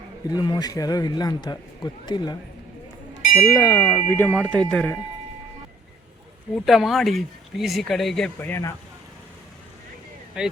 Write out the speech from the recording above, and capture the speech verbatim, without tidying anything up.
ಇಲ್ಲಿ ಮೋಸ್ಟ್ಲಿ ಯಾರೋ ಇಲ್ಲ ಅಂತ ಗೊತ್ತಿಲ್ಲ, ಎಲ್ಲ ವಿಡಿಯೋ ಮಾಡ್ತಾ ಇದ್ದಾರೆ. ಊಟ ಮಾಡಿ ಪಿ ಜಿ ಕಡೆಗೆ ಪಯಣ. ಆಯ್ತು.